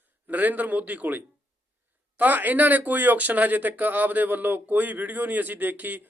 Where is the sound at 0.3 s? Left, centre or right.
Right.